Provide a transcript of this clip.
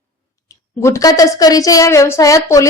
गुटखा तस्करीच्या या व्यवसायात पोलीस.